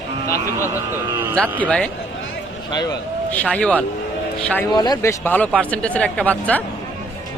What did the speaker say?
জাত কি ভাই? শাহিওয়াল। শাহিওয়ালের বেশ ভালো পার্সেন্টেজের একটা বাচ্চা।